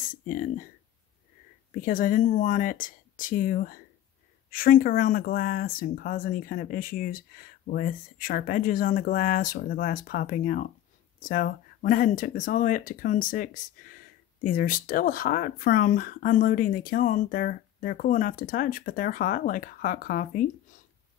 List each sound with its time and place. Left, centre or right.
0.1 s speech: left
1.7 s speech: left